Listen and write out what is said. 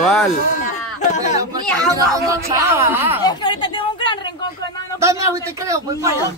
Val. Mi agua, mi agua. Es que ahorita tengo un gran rencor con hermano. Dame agua y te creo, pues vaya.